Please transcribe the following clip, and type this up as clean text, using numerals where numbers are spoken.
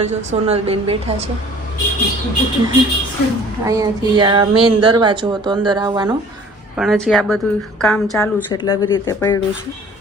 જો સોનલબેન બેઠા છે. અહીંયાથી આ મેઇન દરવાજો હતો અંદર આવવાનો, પણ હજી આ બધું કામ ચાલુ છે એટલે આવી રીતે પડ્યું છે.